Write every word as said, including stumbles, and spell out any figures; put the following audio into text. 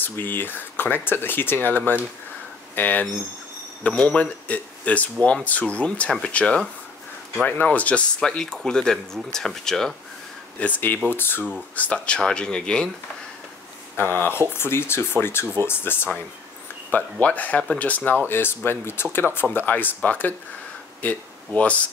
We connected the heating element, and the moment it is warm to room temperature, right now it's just slightly cooler than room temperature, it's able to start charging again, uh, hopefully to forty-two volts this time. But what happened just now is when we took it up from the ice bucket, it was